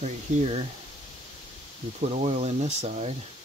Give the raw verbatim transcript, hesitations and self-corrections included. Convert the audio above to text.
Right here, you put oil in this side.